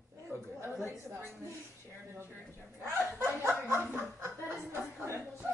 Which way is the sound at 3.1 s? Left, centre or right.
Right.